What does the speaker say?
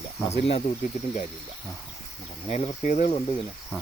മസിലിനകത്ത് കുത്തിവെച്ചിട്ടും കാര്യമില്ല. അപ്പം അങ്ങനെയുള്ള പ്രത്യേകതകളുണ്ട് ഇതിന്.